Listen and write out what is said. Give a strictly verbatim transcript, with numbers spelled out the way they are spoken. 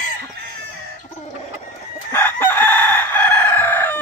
(no speech)